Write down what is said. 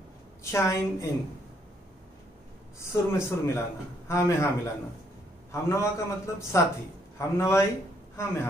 Chyme इन, सुर में सुर मिलाना, हाँ में हाँ मिलाना। हमनवा का मतलब साथी, हमनवाई हाँ में हाँ।